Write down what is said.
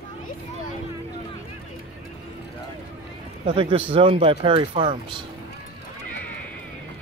I think this is owned by Perry Farms.